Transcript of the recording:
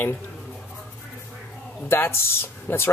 That's right.